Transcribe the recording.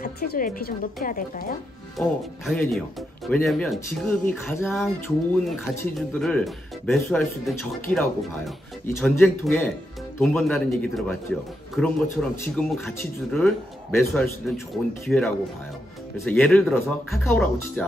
가치주의 비중 높여야 될까요? 당연히요. 왜냐하면 지금이 가장 좋은 가치주들을 매수할 수 있는 적기라고 봐요. 이 전쟁통에 돈 번다는 얘기 들어봤죠? 그런 것처럼 지금은 가치주를 매수할 수 있는 좋은 기회라고 봐요. 그래서 예를 들어서 카카오라고 치자.